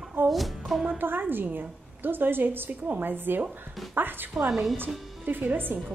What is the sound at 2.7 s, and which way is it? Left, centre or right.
A woman's voice, right.